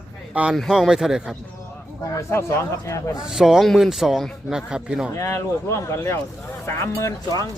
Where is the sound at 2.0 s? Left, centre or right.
Left.